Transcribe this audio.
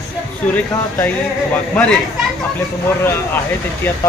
सुरेखाताई वाघमारे आपल्यासमोर आहे. त्यांची आता.